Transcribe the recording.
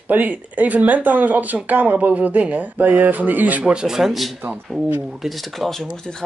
Bij die evenementen hangen ze altijd zo'n camera boven dat ding, hè? Bij van die e-sports events. Irritant. Oeh, dit is de klas, jongens. Dit gaat.